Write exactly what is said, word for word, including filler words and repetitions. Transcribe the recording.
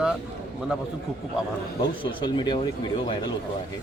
मनापासून खूप खूप आभार मानतो. भाऊ, सोशल मीडियावर एक व्हिडिओ व्हायरल होतो आहे.